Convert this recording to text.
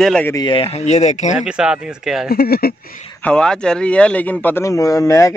ये लग रही है, ये देखें। मैं भी साथ ही इसके आए। हवा चल रही है लेकिन पता नहीं मैं।